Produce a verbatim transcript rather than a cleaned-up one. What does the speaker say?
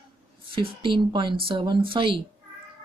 fifteen point seven five.